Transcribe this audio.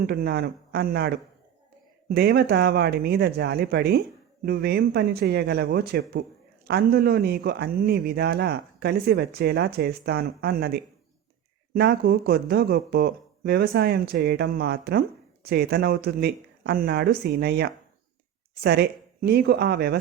అనుకుంటున్నాను అన్నాడు. దేవత వాడి మీద జాలిపడి, నువ్వేం పని చెయ్యగలవో చెప్పు, అందులో నీకు అన్ని విధాలా కలిసి వచ్చేలా చేస్తాను అన్నది. నాకు కొద్దో గొప్పో వ్యవసాయం చేయటం మాత్రం చేతనవుతుంది అన్నాడు సీనయ్య. సరే, నీకు ఆ